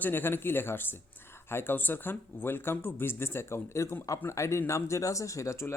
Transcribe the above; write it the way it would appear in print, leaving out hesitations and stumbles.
এখানে কি লেখা আসছে, hi Kawsar Khan, welcome to business account. এরকম আপনার আইডির নাম যেটা আছে সেটা চলে।